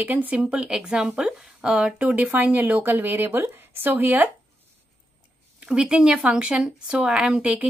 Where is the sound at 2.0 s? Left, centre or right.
Right.